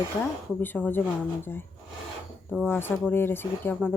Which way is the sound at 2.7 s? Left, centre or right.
Left.